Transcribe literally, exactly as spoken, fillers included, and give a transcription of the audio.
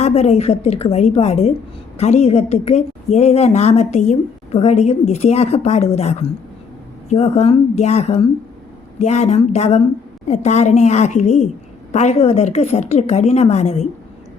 துவாபர யுகத்திற்கு வழிபாடு, கலியுகத்துக்கு இறைவ நாமத்தையும் புகழையும் இசையாக பாடுவதாகும். யோகம், தியாகம், தியானம், தவம், தாரணை ஆகியவை பழகுவதற்கு சற்று கடினமானவை.